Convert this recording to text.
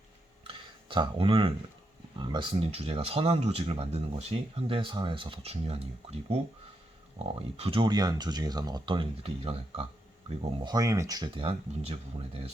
자, 오늘 말씀드린 주제가 선한 조직을 만드는 것이 현대 사회에서 더 중요한 이유, 그리고 이 부조리한 조직에서는 어떤 일들이 일어날까, 그리고 뭐 허위 매출에 대한 문제 부분에 대해서.